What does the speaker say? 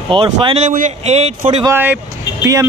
और फाइनली मुझे 8:45 PM।